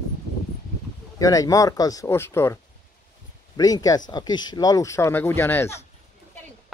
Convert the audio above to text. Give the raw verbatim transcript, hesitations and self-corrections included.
Jön egy markaz ostor, Blinkesz, a kis lalussal meg ugyanez.